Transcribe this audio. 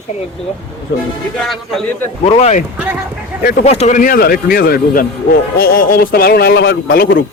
বড় ভাই একটু কষ্ট করে নিয়ে যান, একটু নিয়ে যান, একটু যান। ও অবস্থা ভালো না, আল্লাহ ভালো করুক।